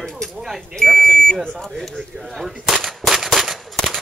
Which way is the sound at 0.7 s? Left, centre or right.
Centre.